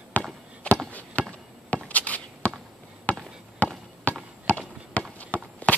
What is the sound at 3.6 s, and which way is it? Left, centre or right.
Basketball bounce, left.